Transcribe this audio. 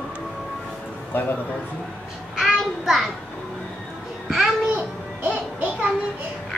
কয়বার কথা বলছি? একবার। আমি এখানে।